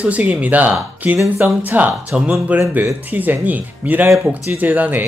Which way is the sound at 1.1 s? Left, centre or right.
Right.